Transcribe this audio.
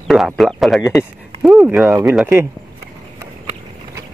Pla-pla pala guys. Grabe laki.